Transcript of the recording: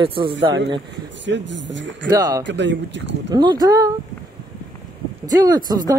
Здание. Все когда-нибудь текут. Ну да. Делается в здании.